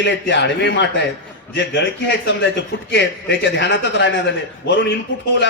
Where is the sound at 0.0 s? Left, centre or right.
Left.